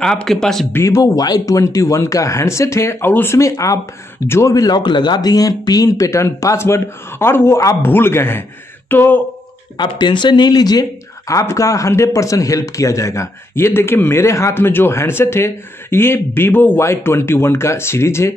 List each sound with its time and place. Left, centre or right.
0.0 s speech: centre
0.8 s speech: left
3.3 s speech: left
4.7 s speech: left
9.8 s speech: left